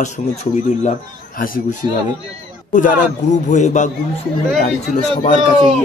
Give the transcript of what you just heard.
সঙ্গে ছবি তুললাম হাসি খুশিভাবে। তো যারা গ্রুপ হয়ে বা গুমসুম হয়ে দাঁড়িয়ে ছিল সবার কাছে গিয়ে।